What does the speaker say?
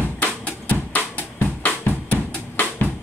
(no speech)